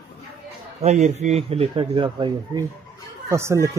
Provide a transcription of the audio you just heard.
غير فيه اللي تقدر تغير فيه، فصل لك.